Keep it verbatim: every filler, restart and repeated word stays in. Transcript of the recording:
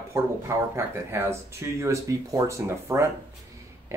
Portable power pack that has two U S B ports in the front.